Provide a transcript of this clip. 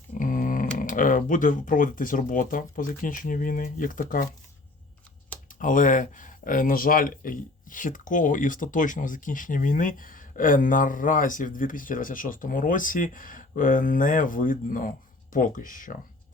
Буде проводитись робота по закінченню війни як така. Але, на жаль, чіткого і остаточного закінчення війни наразі в 2026 році не видно поки що.